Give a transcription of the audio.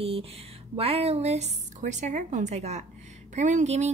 The wireless Corsair headphones I got. Premium gaming.